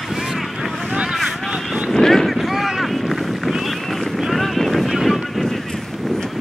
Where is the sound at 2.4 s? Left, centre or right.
Centre.